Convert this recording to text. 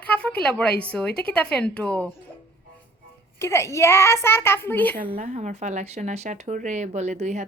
কাপড় কিলা বড়াইছো? এটা কিতা ফেন্টো কিতা? ইয়াস, আর কাপড়। মাশাআল্লাহ, আমার ফালাক সোনা শার্ট হুররে বলে দুই হাত।